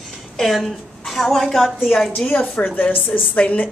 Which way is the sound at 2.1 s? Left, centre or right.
Left.